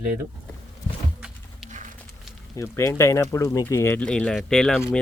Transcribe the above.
లేదు. పెయింట్ అయినప్పుడు మీకు ఇలా టైల్ ల్యాంప్ మీద.